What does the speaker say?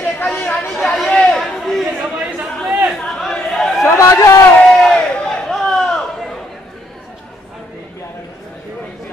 सब आ जाओ।